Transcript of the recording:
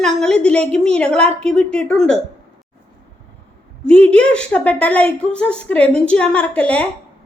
ഞങ്ങൾ ഇതിലേക്ക് മീനുകൾ ഇറക്കി വിട്ടിട്ടുണ്ട്. വീഡിയോ ഇഷ്ടപ്പെട്ട ലൈക്കും സബ്സ്ക്രൈബും ചെയ്യാൻ മറക്കല്ലേ.